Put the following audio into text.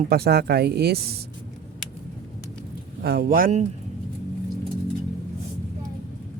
Pasakay is 1.